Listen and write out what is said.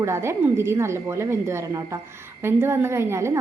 കൂടാതെ മുന്തിരി നല്ലപോലെ വെന്ത് വരണം കേട്ടോ. വെന്ത് വന്നു കഴിഞ്ഞാൽ